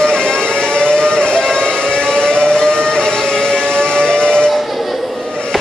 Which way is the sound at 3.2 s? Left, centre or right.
Centre.